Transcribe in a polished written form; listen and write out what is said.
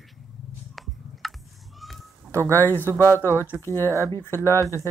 तो गाइस सुबह तो हो चुकी है, अभी फ़िलहाल जो है।